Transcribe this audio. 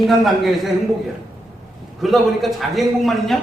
인간 관계에서의 행복이야. 그러다 보니까 자기 행복만 있냐?